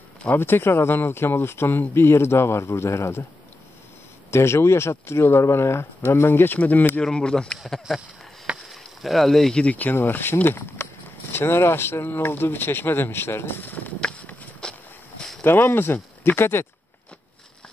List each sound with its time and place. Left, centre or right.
0.3 s speech: left
4.3 s speech: left
6.1 s speech: left
6.6 s speech: left
7.0 s speech: centre
8.6 s a sound: centre
9.5 s speech: left
9.8 s speech: left
14.0 s clip-clop: left
14.6 s a sound: centre
15.4 s speech: left